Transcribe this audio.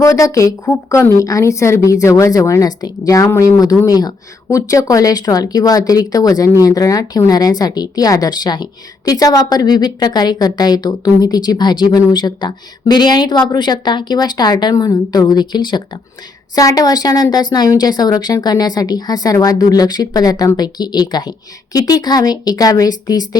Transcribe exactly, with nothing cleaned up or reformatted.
कर्बोदके खूप कमी आणि चरबी जवळजवळ नसते, ज्यामुळे मधुमेह, उच्च कोलेस्ट्रॉल किंवा अतिरिक्त वजन नियंत्रणात ठेवणाऱ्यांसाठी ती आदर्श आहे. तिचा वापर विविध प्रकारे करता येतो. तुम्ही तिची भाजी बनवू शकता, बिर्याणीत वापरू शकता किंवा स्टार्टर म्हणून तळू देखील शकता. साठ वर्षानंतर स्नायूंचे संरक्षण करण्यासाठी हा सर्वात दुर्लक्षित पदार्थांपैकी एक आहे. किती खावे? एका वेळेस तीस ते.